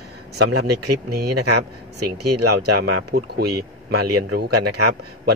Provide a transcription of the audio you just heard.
สำหรับในคลิปนี้นะครับ สิ่งที่เราจะมาพูดคุยมาเรียนรู้กันนะครับวัน